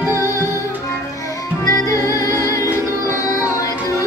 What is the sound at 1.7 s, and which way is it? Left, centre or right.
Music, left.